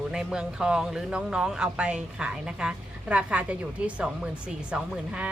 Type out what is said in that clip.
ในเมืองทองหรือน้องๆเอาไปขายนะคะ ราคาจะอยู่ที่ 24,000 25,000